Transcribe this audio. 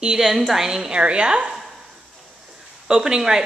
Eat-in dining area. Opening right